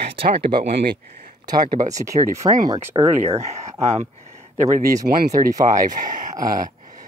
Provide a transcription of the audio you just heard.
Talked about when we talked about security frameworks earlier, there were these 135